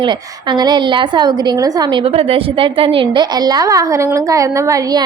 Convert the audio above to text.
അങ്ങനെ എല്ലാ സൗകര്യങ്ങളും സമീപ പ്രദേശത്തായിട്ട് തന്നെയുണ്ട്. എല്ലാ വാഹനങ്ങളും കയറുന്ന വഴിയാണ്.